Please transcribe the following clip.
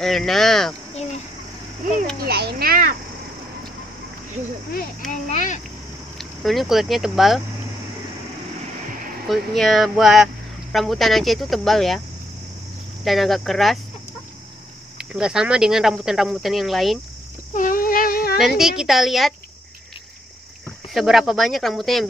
Enak. Ini. Tidak enak. Enak. Ini kulitnya tebal. Kulitnya buah rambutan Aceh itu tebal ya, dan agak keras. Nggak sama dengan rambutan-rambutan yang lain. Nanti kita lihat seberapa banyak rambutan yang